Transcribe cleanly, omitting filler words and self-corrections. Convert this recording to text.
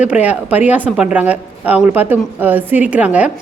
பரியாசம் பண்ணுறாங்க, அவங்கள பார்த்து சிரிக்கிறாங்க.